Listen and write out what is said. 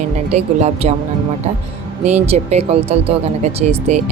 ఏంటంటే గులాబ్ జామున్ అనమాట. నేను చెప్పే కొలతలతో కనుక చేస్తే.